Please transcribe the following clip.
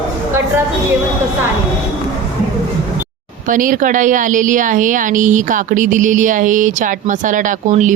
कटराचं जेवण कसं आहे? पनीर कढाई आलेली आहे आणि ही काकडी दिलेली आहे चाट मसाला टाकून.